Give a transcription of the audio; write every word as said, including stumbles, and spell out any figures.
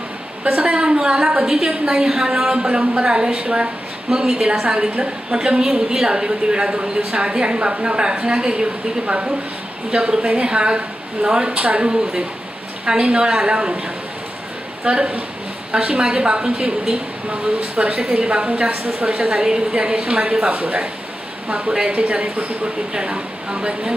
कसं काय हा नळ आला, कधीच येत नाही हा नळ प्लंबर आल्याशिवाय. मग मी तिला सांगितलं, म्हटलं मी उदी लावली होती वेळा दोन दिवसाआधी आणि बापूंना प्रार्थना केली होती की बापू तुझ्या कृपेने हा नळ चालू होऊ दे, आणि नळ आला म्हटलं. तर अशी माझ्या बापूंची उदी, मग स्पर्श केली, बापूंच्या हस्त स्पर्श झालेली उदी आणि अशी माझे बापूराय बापूरायाचे चरणी कोटी कोटी प्रणाम. अंबज्ञ.